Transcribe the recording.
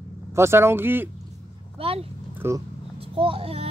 Face à la Hongrie. Val. Quoi?